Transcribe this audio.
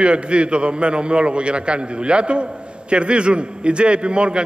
Εκδίδει το δομημένο ομόλογο για να κάνει τη δουλειά του. Κερδίζουν οι JP Morgan.